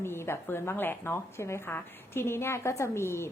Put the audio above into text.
มีแบบเฟิร์นบ้างแหละเนาะใช่ไหมคะ ทีนี้เนี่ยก็จะมี